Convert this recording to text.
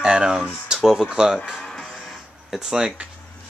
At 12 o'clock. It's like